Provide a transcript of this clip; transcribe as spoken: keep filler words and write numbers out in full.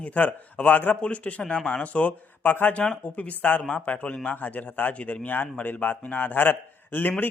હેઠળ વાગરા પોલીસ સ્ટેશનના માણસો પખાજણ ઉપી વિસ્તારમાં પેટ્રોલિંગમાં હાજર હતા, જે દરમિયાન મળેલ બાતમીના આધારે લીમડી.